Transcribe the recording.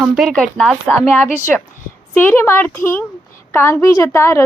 ગંભીર ઘટના સામે આવી છે. શેરીમાળથી કાંગવી જતા.